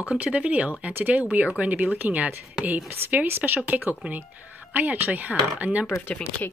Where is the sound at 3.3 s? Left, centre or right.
Right.